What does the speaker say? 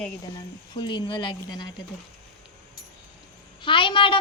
ಆಗಿದ್ದಾನೆ, ನಾನು full involve ಆಗಿದ್ದಾನೆ ಆಟದಲ್ಲಿ. ಹಾಯ್.